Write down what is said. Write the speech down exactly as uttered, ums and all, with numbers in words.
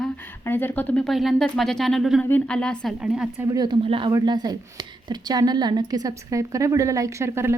आणि जर का तुम्ही पहिल्यांदाच माझ्या चॅनलवर नवीन आला असाल आणि आजचा व्हिडिओ तुम्हाला आवडला असेल तर चॅनलला नक्की सबस्क्राईब करा, व्हिडिओला लाईक, शेअर करायला.